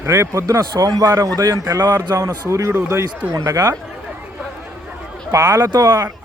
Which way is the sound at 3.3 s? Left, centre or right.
Right.